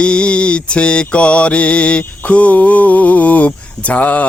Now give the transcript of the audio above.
ইচ্ছে করে খুব।